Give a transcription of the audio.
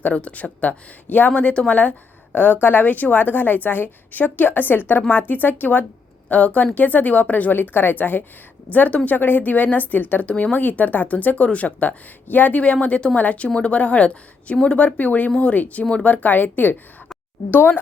करू शकता. यामध्ये तुम्हाला कलावेची वात घालायचा आहे. शक्य असेल तर मातीचा किंवा कणकेचा दिवा प्रज्वलित करायचा आहे. जर तुमच्याकडे हे दिवे नसतील तर तुम्ही मग इतर धातूंचे करू शकता. या दिव्यामध्ये तुम्हाला चिमूटभर हळद, चिमूटभर पिवळी मोहरी, चिमूटभर काळे तीळ, 2.